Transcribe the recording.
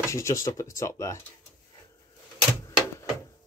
She's just up at the top there.